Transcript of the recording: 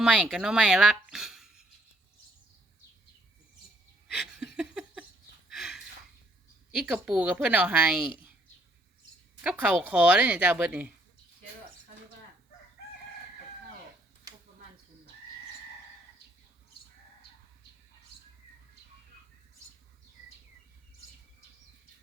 ไม้กับหน่อไม้รัก อีกกระปูกับเพื่อนเอาให้ กับข้าวขอได้เนี่ยจ้าเบิดนี่ เดี๋ยวเขาเรียกว่า กับข้าวงบประมาณ0 บาท